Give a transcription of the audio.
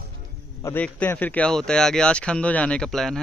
और देखते हैं फिर क्या होता है आगे। आज खंदो जाने का प्लान है।